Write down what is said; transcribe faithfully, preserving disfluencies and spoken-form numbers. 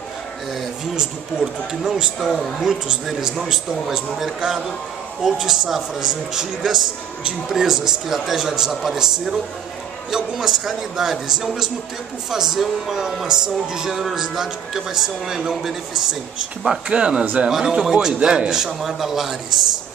É, vinhos do Porto que não estão, muitos deles não estão mais no mercado, ou de safras antigas, de empresas que até já desapareceram, e algumas raridades, e ao mesmo tempo fazer uma, uma ação de generosidade, porque vai ser um leilão beneficente. Que bacana, Zé, muito para uma boa ideia. Chamada Lares.